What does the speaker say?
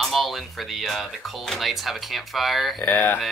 I'm all in for the cold nights, have a campfire. Yeah. And